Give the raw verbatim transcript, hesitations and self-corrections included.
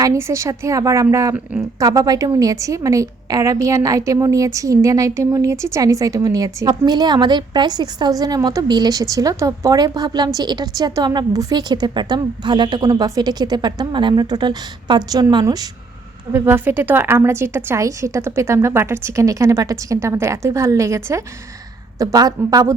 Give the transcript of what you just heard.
চাইনিজের সাথে আবার আমরা কাবাব আইটেমও নিয়েছি, মানে অ্যারাবিয়ান আইটেমও নিয়েছি, ইন্ডিয়ান আইটেমও নিয়েছি, চাইনিজ আইটেমও নিয়েছি। সব মিলে আমাদের প্রায় সিক্স থাউজেন্ডের মতো বিল এসেছিলো। তো পরে ভাবলাম যে এটার চেয়ে তো আমরা বুফে খেতে পারতাম, ভালো একটা কোনো বাফেটে খেতে পারতাম। মানে আমরা টোটাল পাঁচজন মানুষ। তবে বাফেটে তো আমরা যেটা চাই সেটা তো পেতাম না, বাটার চিকেন। এখানে বাটার চিকেনটা আমাদের এতই ভালো লেগেছে। তো বাবু।